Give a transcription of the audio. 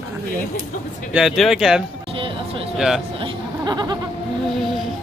Yeah, do it again. Shit, that's what it's supposed to say.